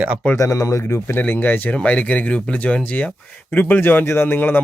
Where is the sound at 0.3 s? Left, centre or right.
Left.